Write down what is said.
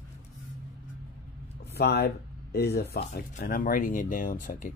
5 is a 5. And I'm writing it down so I can